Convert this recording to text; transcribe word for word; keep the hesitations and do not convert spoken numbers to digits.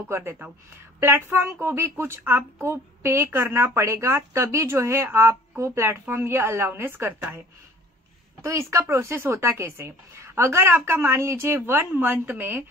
कर देता हूँ। प्लेटफॉर्म को भी कुछ आपको पे करना पड़ेगा, तभी जो है आपको प्लेटफॉर्म ये अलाउनेस करता है। तो इसका प्रोसेस होता कैसे? अगर आपका मान लीजिए वन मंथ में।